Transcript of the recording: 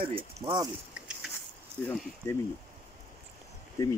Très bien, bravo. C'est gentil, t'es mignon. T'es mignon.